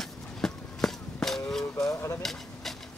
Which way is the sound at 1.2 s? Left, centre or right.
Centre.